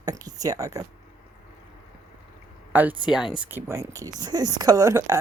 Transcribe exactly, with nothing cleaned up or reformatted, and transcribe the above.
Akicja aga... Alcjański błękit z koloru.